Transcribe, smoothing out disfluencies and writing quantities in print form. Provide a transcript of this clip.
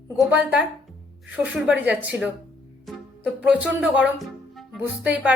গোপাল তার শ্বশুরবাড়ি যাচ্ছিল। তো প্রচণ্ড গরম, বুঝতেই।